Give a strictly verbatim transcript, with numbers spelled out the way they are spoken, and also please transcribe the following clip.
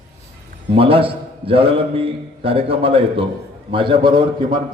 मला ज्यावेळेला मी कार्यक्रमाला येतो, माझ्याबरोबर किमान.